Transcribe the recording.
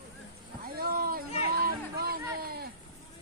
Ayo, Iwan, Iwan.